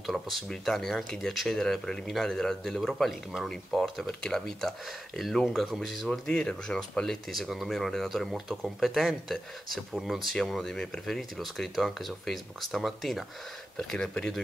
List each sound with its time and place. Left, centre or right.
0.0 s speech: centre
6.2 s speech: centre
7.3 s speech: centre